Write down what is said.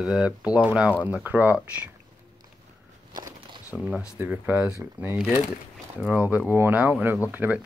They're blown out on the crotch. Some nasty repairs needed. They're all a bit worn out and looking a bit